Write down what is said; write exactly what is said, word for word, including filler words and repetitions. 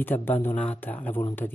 Vita abbandonata alla volontà di